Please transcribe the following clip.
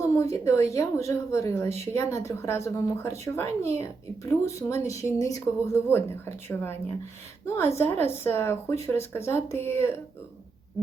Минулому відео я вже говорила, що я на трьохразовому харчуванні, і плюс у мене ще й низьковуглеводне харчування. Ну а зараз хочу розказати.